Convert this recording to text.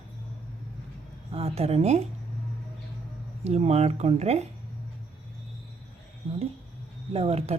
ಆ ಥರನೇ ಇಲ್ಲಿ ಮಾಡಿಕೊಂಡ್ರೆ ನೋಡಿ, ಫ್ಲವರ್ ಥರ.